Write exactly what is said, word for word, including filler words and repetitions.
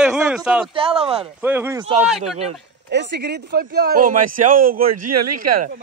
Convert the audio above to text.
Foi ruim o salto. Nutella, mano. Foi ruim o salto do gordo. Esse grito foi pior. Pô, mas se é o gordinho ali, cara.